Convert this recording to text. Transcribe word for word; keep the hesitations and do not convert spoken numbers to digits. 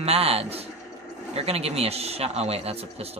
Mad. You're gonna give me a shot. Oh wait, that's a pistol.